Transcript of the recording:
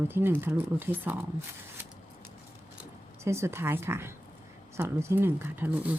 รูที่1ทะลุรูที่2เส้นสุดท้ายค่ะ สอดรูที่1ค่ะทะลุรู